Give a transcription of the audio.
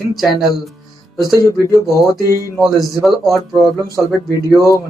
Channel. दोस्तों ये video बहुत ही नॉलेजेबल और problem solved video.